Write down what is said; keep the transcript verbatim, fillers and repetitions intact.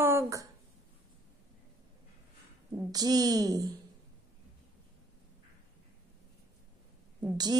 G. G.